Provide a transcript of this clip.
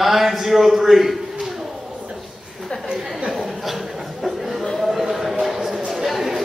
903.